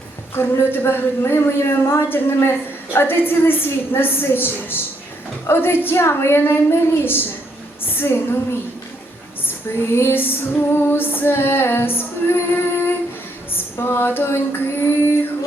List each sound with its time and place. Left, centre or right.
0.3 s female singing: left
2.0 s female singing: left
9.9 s female singing: left